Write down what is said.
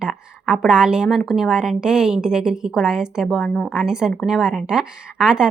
అప్పుడు వాళ్ళు ఏమనుకునేవారంటే ఇంటి దగ్గరికి కుళాయి వస్తే బాగుండు అనేసి అనుకునేవారంట. ఆ.